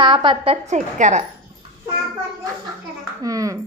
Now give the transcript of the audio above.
చాపత్త చక్కెర.